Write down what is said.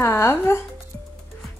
Have.